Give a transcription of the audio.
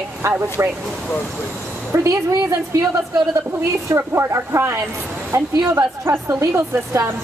I was raped. For these reasons, few of us go to the police to report our crimes, and few of us trust the legal system.